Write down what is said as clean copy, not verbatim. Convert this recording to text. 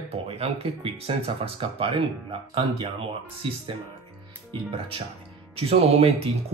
Poi anche qui, senza far scappare nulla, andiamo a sistemare il bracciale. Ci sono momenti in cui